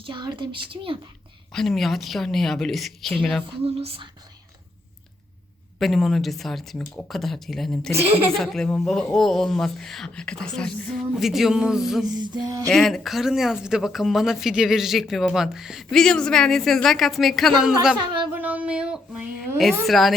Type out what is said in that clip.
Yadigar demiştim ya ben. Annem yadigar ne ya, böyle eski kelimeler. Telefonunu saklayalım. Benim ona cesaretim yok. O kadar değil annem. Telefonu saklayamam baba. O olmaz. Arkadaşlar videomuzu beğen. Karın yaz bir de bakalım bana fidye verecek mi baban? Videomuzu beğendiyseniz like atmayı, kanalımıza Kanalımıza abone olmayı unutmayın. Esra.